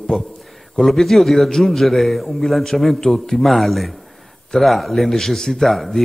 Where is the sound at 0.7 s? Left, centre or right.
Centre.